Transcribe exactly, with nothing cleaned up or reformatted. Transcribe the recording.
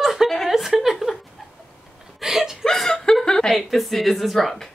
Paper, scissors, rock.